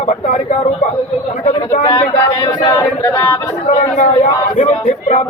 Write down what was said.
భట్టారికా రూప కనకదుర్గాంబికా చిత్రరంగాయ అభివృద్ధి ప్రాప్తి.